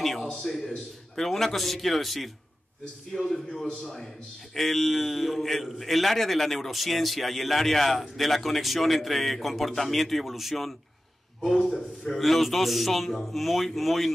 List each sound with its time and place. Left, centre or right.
0.0 s a sound: centre
0.3 s a man's voice: centre
4.6 s a man's voice: centre
12.1 s a man's voice: centre